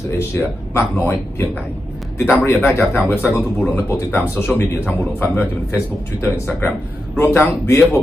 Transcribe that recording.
เอเชียมากน้อยเพียงใด ติดตามรายละเอียดได้จากทางเว็บไซต์ของทุนบัวหลวงและโปรดติดตามโซเชียลมีเดียทางบัวหลวงฟันไม่ว่าจะเป็น Facebook Twitter Instagram รวมทั้ง VFO.